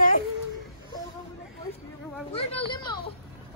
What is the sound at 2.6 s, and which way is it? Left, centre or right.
Speech, centre.